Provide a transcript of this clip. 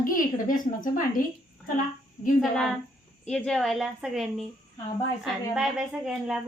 घे इकडे बेसनाचं भांडी, चला घेऊन चला ये जेवायला सगळ्यांनी. हा, बाय. आणि बाय बाय सगळ्यांना.